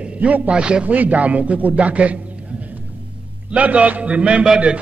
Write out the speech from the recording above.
Yóò pàṣẹ fún ìdààmú pé kó dákẹ́. Let us remember the